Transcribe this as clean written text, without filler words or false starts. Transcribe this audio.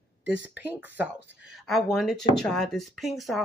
This pink sauce. I wanted to try this pink sauce.